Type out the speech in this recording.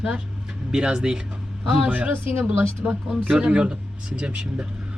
Ver. Biraz değil. Bayağı. Aa, şurası yine bulaştı. Bak onu silemem. Gördüm gördüm. Sileceğim şimdi.